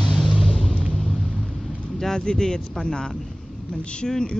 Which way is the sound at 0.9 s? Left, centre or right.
Left.